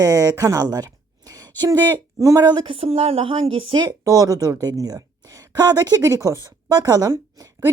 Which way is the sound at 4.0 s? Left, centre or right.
Right.